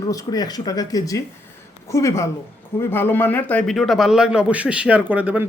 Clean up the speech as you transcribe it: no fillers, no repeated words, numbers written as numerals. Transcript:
রোজ করে 100 টাকা কেজি। খুবই ভালো, খুবই ভালো মানের। তাই ভিডিওটা ভালো লাগলে অবশ্যই শেয়ার করে দেবেন।